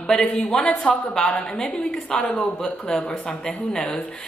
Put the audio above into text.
But if you want to talk about them, and maybe we could start a little book club or something, who knows.